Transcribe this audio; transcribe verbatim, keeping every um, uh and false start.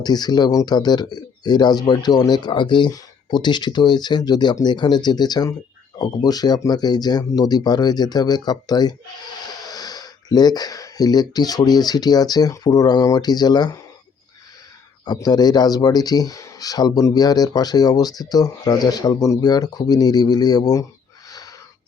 ছিল এবং তাদের এই রাজবাড়িটি অনেক আগেই প্রতিষ্ঠিত হয়েছে। যদি আপনি এখানে যেতে চান, অবশ্যই আপনাকে এই যে নদী পার হয়ে যেতে হবে। কাপ্তাই লেক, এই লেকটি ছড়িয়ে ছিটিয়ে আছে পুরো রাঙামাটি জেলা। আপনার এই রাজবাড়িটি শালবন বিহারের পাশেই অবস্থিত। রাজা শালবন বিহার খুবই নিরিবিলি এবং।